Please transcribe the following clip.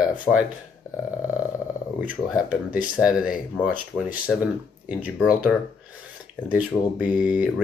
Fight, which will happen this Saturday, March 27 in Gibraltar, and this will be